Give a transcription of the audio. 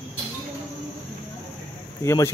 ये मशीन।